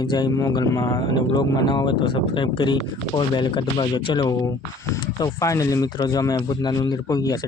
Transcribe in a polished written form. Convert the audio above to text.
જય મોગલમાં. અને વ્લોગમાં ન હોય તો સબસ્ક્રાઈબ કરી ઓલ બેલ દબાવજો. ચલો, તો ફાઇનલી મિત્રો, જો અમે ભૂતનાથ મંદિર પહોંચી ગયા છે.